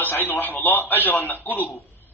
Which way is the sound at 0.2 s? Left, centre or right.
Left.